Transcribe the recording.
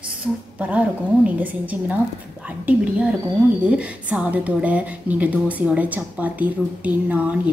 சூப்பராக இருக்கும். நீங்கள் செஞ்சிங்கன்னா அடிபடியாக இருக்கும். இது சாதத்தோட, நீங்கள் தோசையோட, சப்பாத்தி, ரொட்டி, நான்.